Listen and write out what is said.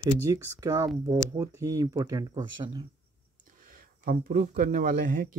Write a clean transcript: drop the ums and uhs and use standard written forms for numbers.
Physics का बहुत ही important question है। हम प्रूफ करने वाले हैं कि।